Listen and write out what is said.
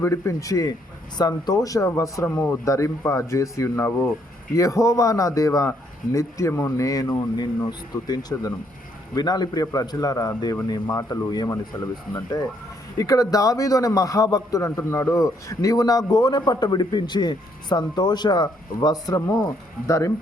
విడిపించి సంతోష వస్త్రము ధరింపజేసి ఉన్నావు. యెహోవా నా దేవ, నిత్యము నేను నిన్ను స్తుతించెదను. వినాలి ప్రియ ప్రజలారా, దేవుని మాటలు ఏమని సెలవిస్తుందంటే, ఇక్కడ దావీదు అనే మహాభక్తుడు అంటున్నాడు, నీవు నా గోనె పట్ట విడిపించి సంతోష వస్త్రము ధరింప.